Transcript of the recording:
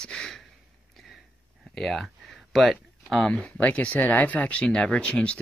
Yeah, but like I said, I've actually never changed